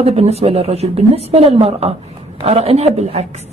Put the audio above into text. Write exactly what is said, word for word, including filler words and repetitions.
هذا بالنسبة للرجل. بالنسبة للمرأة أرى أنها بالعكس.